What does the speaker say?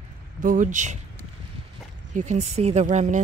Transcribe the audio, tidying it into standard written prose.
Bhuj. You can see the remnants.